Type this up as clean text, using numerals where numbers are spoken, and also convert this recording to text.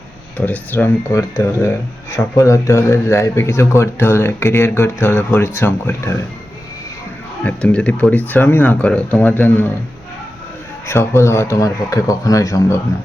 পরিশ্রম করতে হলে, সফল হতে হলে, লাইফে কিছু করতে হলে, কেরিয়ার করতে হলে পরিশ্রম করতে হবে। আর তুমি যদি পরিশ্রমই না করো, তোমার জন্য সফল হওয়া তোমার পক্ষে কখনোই সম্ভব না।